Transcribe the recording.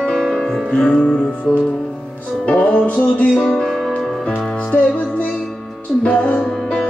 You're beautiful, so warm, so deep. Stay with me tonight.